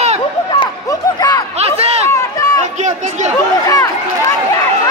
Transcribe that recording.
Asif!